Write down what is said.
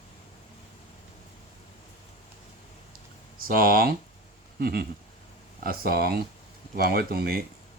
2 เอา2วางไว้ตรงนี้